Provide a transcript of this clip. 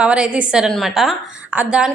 Cover అయితే ఇస్తారనమాట. దానికి.